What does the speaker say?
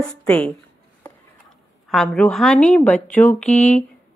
नमस्ते। हम रूहानी बच्चों की।